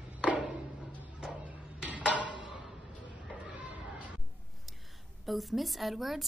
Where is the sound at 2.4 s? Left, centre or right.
Centre.